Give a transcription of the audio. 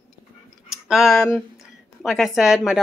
Like I said, my